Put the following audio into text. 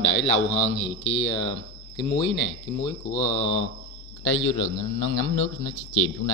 Để lâu hơn thì cái muối nè, cái muối của trái dứa rừng nó ngấm nước, nó chìm xuống đây.